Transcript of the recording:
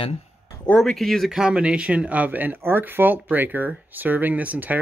Or we could use a combination of an arc fault breaker serving this entire